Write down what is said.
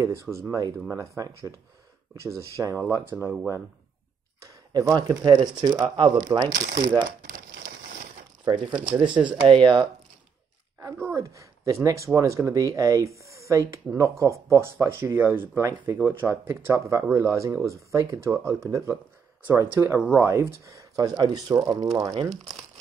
This was made and manufactured, which is a shame. I'd like to know when. If I compare this to other blanks, you see that it's very different. So this is a Android. This next one is going to be a fake knockoff Boss Fight Studios blank figure, which I picked up without realizing it was fake until I opened it. Sorry, until it arrived. So I only saw it online.